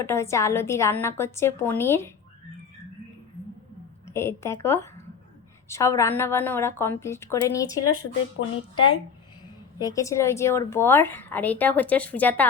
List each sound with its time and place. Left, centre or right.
0.0 s a woman's voice: centre
4.1 s a woman's voice: centre
8.4 s speech: left
9.7 s a woman's voice: centre